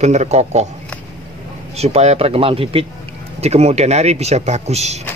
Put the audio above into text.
Benar kokoh supaya perkembangan bibit di kemudian hari bisa bagus.